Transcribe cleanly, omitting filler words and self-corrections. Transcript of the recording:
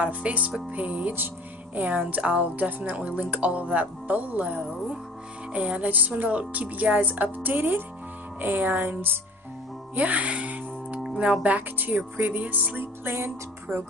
A Facebook page, and I'll definitely link all of that below. And I just want to keep you guys updated, and yeah, now back to your previously planned program.